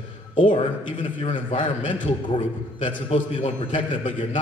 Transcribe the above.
Or even if you're an environmental group that's supposed to be the one protecting it, but you're not.